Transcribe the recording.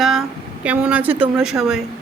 কেমন আছো তোমরা সবাই?